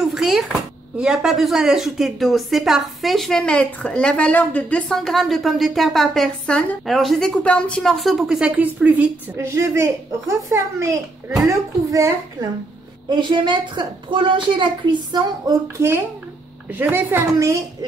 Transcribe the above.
Ouvrir. Il n'y a pas besoin d'ajouter d'eau, c'est parfait. Je vais mettre la valeur de 200 grammes de pommes de terre par personne. Alors, je les ai coupées en petits morceaux pour que ça cuise plus vite. Je vais refermer le couvercle et je vais mettre prolonger la cuisson, ok. Je vais fermer.